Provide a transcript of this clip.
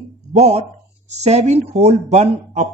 bought 7 whole bun.